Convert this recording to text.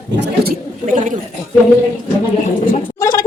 করছি।